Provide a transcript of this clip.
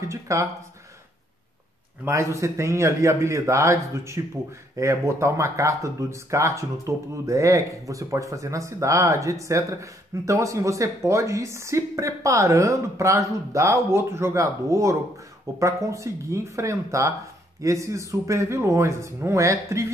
De cartas, mas você tem ali habilidades do tipo botar uma carta do descarte no topo do deck, que você pode fazer na cidade, etc. Então, assim, você pode ir se preparando para ajudar o outro jogador ou para conseguir enfrentar esses super vilões. Assim, não é trivial.